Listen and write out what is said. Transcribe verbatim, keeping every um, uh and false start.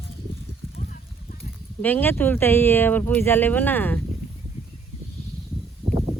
ভেঙে তুলতে আবার পূজা লেব না।